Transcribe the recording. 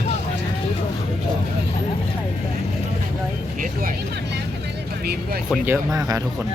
คนเยอะมากอะทุกคน